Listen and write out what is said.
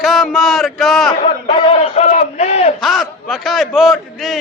মার্কা, হাত পাখায় ভোট দিন।